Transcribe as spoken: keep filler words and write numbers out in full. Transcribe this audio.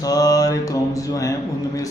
सारे क्राउन्स जो हैं उनमें।